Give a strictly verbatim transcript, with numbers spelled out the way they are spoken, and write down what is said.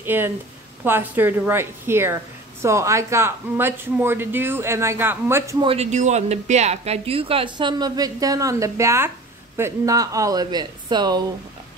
And plastered right here. So I got much more to do, and I got much more to do on the back. I do got some of it done on the back, but not all of it. So.